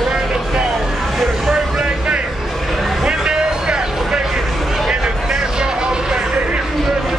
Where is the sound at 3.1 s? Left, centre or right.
Right.